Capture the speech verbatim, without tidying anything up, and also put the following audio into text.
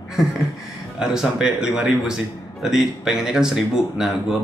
Harus sampai lima ribu sih. Tadi pengennya kan seribu. Nah, gue.